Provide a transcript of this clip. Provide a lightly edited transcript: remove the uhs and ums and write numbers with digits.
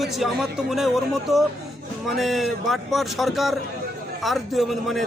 আমার তো মনে হয় ওর মতো মানে বাটপাট সরকার আর মানে।